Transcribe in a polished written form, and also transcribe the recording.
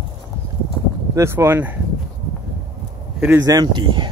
This one, it is empty.